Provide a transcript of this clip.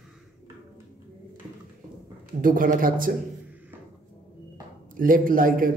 দুখানা থাকছে, লেফট লাইটের।